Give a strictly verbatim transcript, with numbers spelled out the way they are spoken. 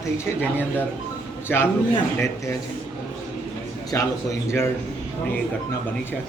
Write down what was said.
થઈ છે, જેની અંદર ચાર લોકો ડેથ થયા છે, ચાર લોકો ઇન્જર્ડની ઘટના બની છે.